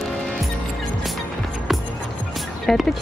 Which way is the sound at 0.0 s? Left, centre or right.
Centre.